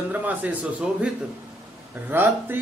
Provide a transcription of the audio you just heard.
चंद्रमा से सुशोभित रात्रि।